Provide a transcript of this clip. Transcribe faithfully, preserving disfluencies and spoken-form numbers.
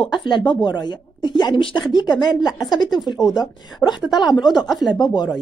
وقافله الباب ورايا. يعني مش تاخديه كمان، لا سابته في الأوضة. رحت طالعه من الأوضة وقافله الباب ورايا.